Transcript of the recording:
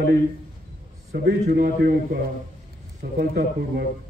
वाली सभी चुनौतियों का सफलतापूर्वक।